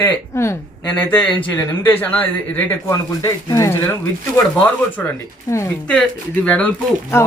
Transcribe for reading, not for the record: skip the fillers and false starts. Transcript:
నేనైతే ఏం చేయలేను. ఇమిటేషన్ ఇది రేట్ ఎక్కువ అనుకుంటే నేను చేయలేను. విత్ కూడా బార్ కూడా చూడండి, విత్ ఇది వెడల్పు.